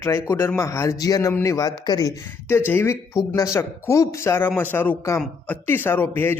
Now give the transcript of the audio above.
Trichoderma હાર્જિયાનમની વાત કરી, તે જૈવિક ફૂગનાશક ખૂબ સારામાં સારું કામ, અતિ સારો ભેજ.